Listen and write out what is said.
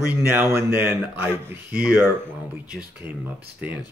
Every now and then I hear, well, we just came upstairs.